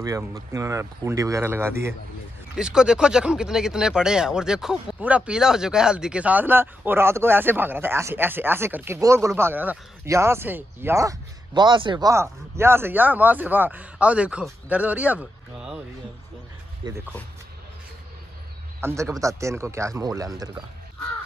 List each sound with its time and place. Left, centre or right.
0.0 s speech: centre
16.8 s speech: centre
18.8 s speech: centre